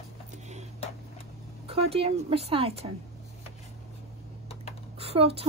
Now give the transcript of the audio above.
Codium Reciton, Croton.